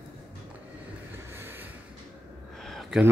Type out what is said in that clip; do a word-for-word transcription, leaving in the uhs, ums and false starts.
كان.